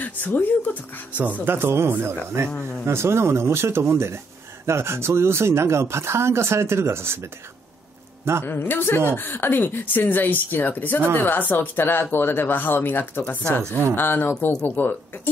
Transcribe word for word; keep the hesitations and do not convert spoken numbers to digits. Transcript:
そういうことか。そう。だと思うね、俺はね。うん、そういうのもね、面白いと思うんだよね。だから、そう、要するになんかパターン化されてるからさ、全てが。な。うん、でもそれがある意味潜在意識なわけでしょ。例えば朝起きたら、こう、例えば歯を磨くとかさ、そうそう、うん、あの、こう、こう、こう。